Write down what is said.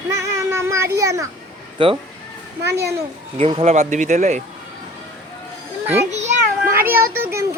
না না না, মারিয়া না। তো? মারিয়ানো। গেম খেলা বাদ দিবি তাহলে? মারিয়াও তো গেম।